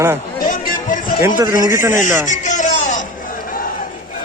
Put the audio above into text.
ಅಣ್ಣ, ಎಂತದ್ರಿ ಮುಗಿತಾನೆ ಇಲ್ಲ. ಧಿಕ್ಕಾರ.